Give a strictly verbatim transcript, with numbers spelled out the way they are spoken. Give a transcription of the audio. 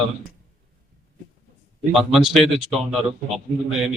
కొంతమంది స్టే తెచ్చుకో ఉన్నారు. అప్పుడు.